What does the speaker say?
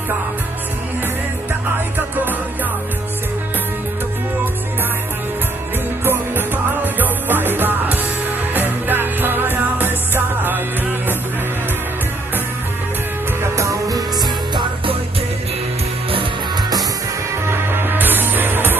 Siihen, että aika korjaa sen, minkä vuoksi lähti niin kovin paljon vaivaa, että hajalle saatiin ja kauniiksi tarkoitettiin.